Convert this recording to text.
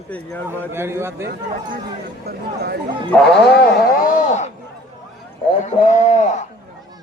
ఆహా! ఏకా!